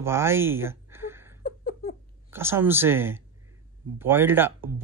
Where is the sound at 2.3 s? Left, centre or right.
Centre.